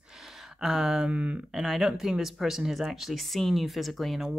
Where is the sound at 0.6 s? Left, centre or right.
Centre.